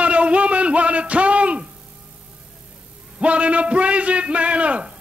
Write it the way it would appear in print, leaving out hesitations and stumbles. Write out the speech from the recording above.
What a woman, what a tongue, what an abrasive manner.